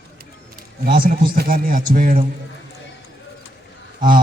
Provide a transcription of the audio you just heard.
రాసిన పుస్తకాన్ని అచ్చివేయడం. ఆ.